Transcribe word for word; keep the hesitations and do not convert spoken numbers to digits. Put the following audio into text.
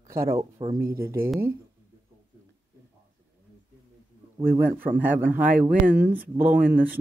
cut out for me today. We went from having high winds blowing the snow.